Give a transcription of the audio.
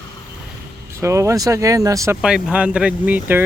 So once again, nasa 500 meters.